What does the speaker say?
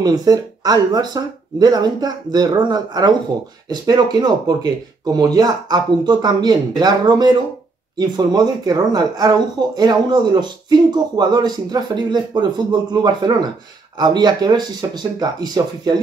Convencer al Barça de la venta de Ronald Araujo. Espero que no, porque como ya apuntó también Gerard Romero, informó de que Ronald Araujo era uno de los 5 jugadores intransferibles por el Fútbol Club Barcelona. Habría que ver si se presenta y se oficializa.